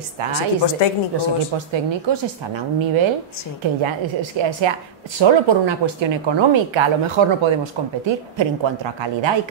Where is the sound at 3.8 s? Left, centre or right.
Right.